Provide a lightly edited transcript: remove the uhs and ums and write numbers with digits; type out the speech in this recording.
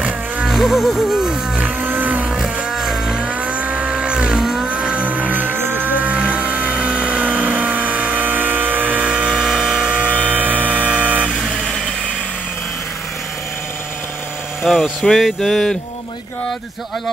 That was sweet, dude. Oh my God, I love.